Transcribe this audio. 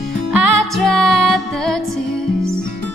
I dried the tears.